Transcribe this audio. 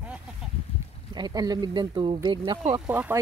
Kahit ang lamig ng tubig. Naku, ako.